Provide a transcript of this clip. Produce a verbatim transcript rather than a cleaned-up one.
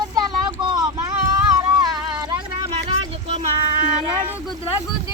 కుమార రఘురామ రాజకుమార. ఏడు గుద్దుల గుద్ది.